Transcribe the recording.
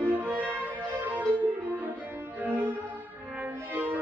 (no speech)